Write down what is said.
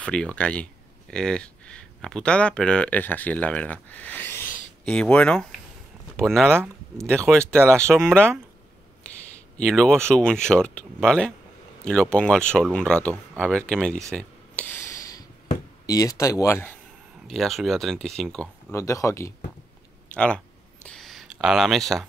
Frío que allí. Es una putada, pero es así, es la verdad. Y bueno, pues nada, dejo este a la sombra y luego subo un short, ¿vale? Y lo pongo al sol un rato, a ver qué me dice. Y esta igual, ya subió a 35. Los dejo aquí. ¡Hala! A la mesa.